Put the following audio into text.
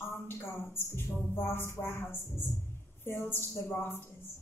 Armed guards patrol vast warehouses filled to the rafters.